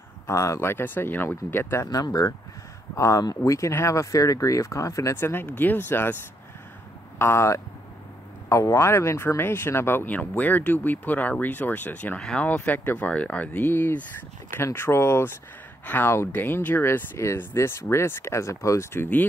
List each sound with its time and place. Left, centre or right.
0.3 s speech: left
1.9 s speech: left
3.0 s speech: left
5.1 s speech: left
7.2 s speech: left
10.0 s speech: left
12.2 s speech: centre
12.4 s speech: left
15.8 s speech: left
17.2 s speech: left